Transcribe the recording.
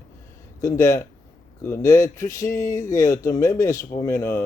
근데 그 내 주식의 어떤 매매에서 보면은.